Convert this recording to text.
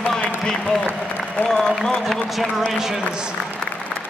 Fine people for our multiple generations.